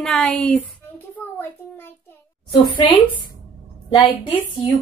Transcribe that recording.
Nice. Thank you for watching my channel. So friends, like this you